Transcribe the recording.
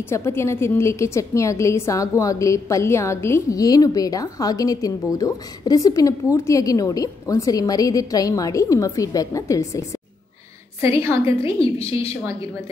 ಚಪಾತಿಯನ್ನು ತಿನ್ನಲಿಕ್ಕೆ ಚಟ್ನಿ ಆಗಲಿ, ಸಾಗು ಆಗಲಿ, ಪಲ್ಯ ಆಗಲಿ ಏನು ಬೇಡ, ಹಾಗೆಯೇ ತಿನ್ಬೋದು. ರೆಸಿಪಿನ ಪೂರ್ತಿಯಾಗಿ ನೋಡಿ, ಒಂದ್ಸರಿ ಮರೆಯದೆ ಟ್ರೈ ಮಾಡಿ ನಿಮ್ಮ ಫೀಡ್ಬ್ಯಾಕ್ನ ತಿಳಿಸಿ. ಸರಿ, ಹಾಗಾದರೆ ಈ ವಿಶೇಷವಾಗಿರುವಂಥ